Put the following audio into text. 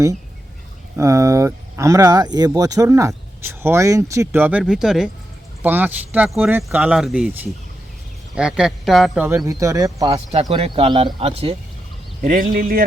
আমরা এবছর না 6 ইঞ্চি টবের ভিতরে 5টা করে কালার দিয়েছি। এক একটা টবের ভিতরে 5টা করে কালার আছে। রেড লিলির।